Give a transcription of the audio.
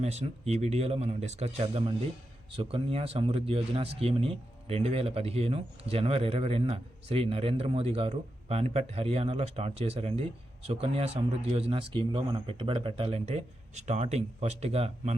Information ఈ వీడియోలో మనం డిస్కస్ చేద్దామండి. సుకన్య సమృద్ధి యోజన స్కీమ్ని 2015 జనవరి 22న శ్రీ నరేంద్ర మోదీ గారు పానిపట్ హర్యానాలో స్టార్ట్ చేశారండి. సుకన్య సమృద్ధి యోజన స్కీమ్లో మనం పెట్టుబడి పెట్టాలంటే స్టార్టింగ్ ఫస్ట్గా మనం